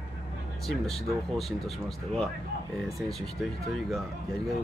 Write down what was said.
チームの指導方針としましては、選手一人一人がやりがいを